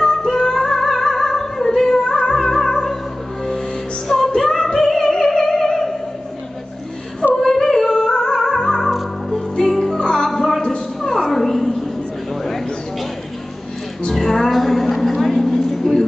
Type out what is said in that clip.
Baby, we be old. So baby, we be old. Think of all the stories. Time.